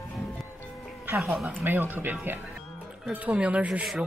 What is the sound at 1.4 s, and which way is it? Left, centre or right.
Speech, right.